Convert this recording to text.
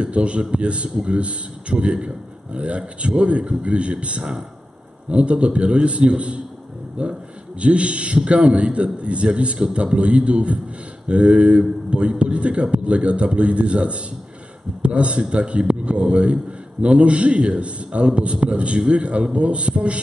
To, że pies ugryzł człowieka, ale jak człowiek ugryzie psa, no to dopiero jest news. Prawda? Gdzieś szukamy i zjawisko tabloidów, bo i polityka podlega tabloidyzacji. Prasy takiej brukowej, no ono żyje albo z prawdziwych, albo z fałszywych.